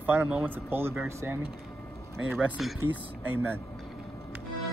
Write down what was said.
Final moments of Polar Bear Sammy. May he rest in peace. Amen.